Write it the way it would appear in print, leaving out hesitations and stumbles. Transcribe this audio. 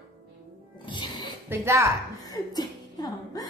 Like that. Damn.